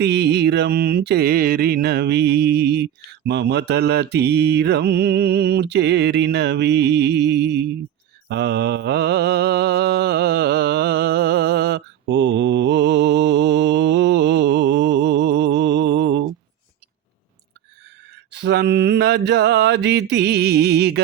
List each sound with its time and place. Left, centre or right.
0.0 s mantra: right
18.1 s mantra: right